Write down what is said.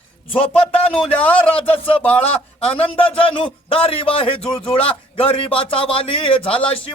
झोपतानुल्या राजस बाळा, आनंद जणू दारी वाहे जुळजुळा, गरीबाचा वाली झाला.